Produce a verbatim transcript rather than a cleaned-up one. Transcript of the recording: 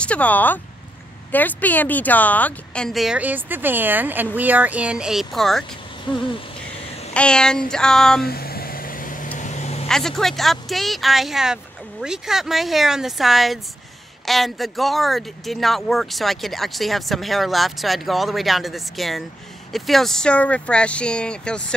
First of all, there's Bambi Dog, and there is the van, and we are in a park. And um, as a quick update, I have recut my hair on the sides, and the guard did not work, so I could actually have some hair left, so I had to go all the way down to the skin. It feels so refreshing. It feels so